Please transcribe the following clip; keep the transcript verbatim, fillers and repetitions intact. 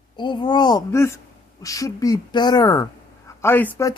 Overall, this should be better. I expect.